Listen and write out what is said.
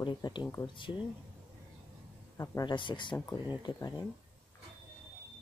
করে কাটিং করছি, আপনারা সেকশন করে নিতে পারেন।